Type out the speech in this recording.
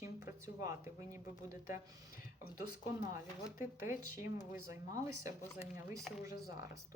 Чим працювати. Ви ніби будете вдосконалювати те, чим ви займалися або зайнялися вже зараз.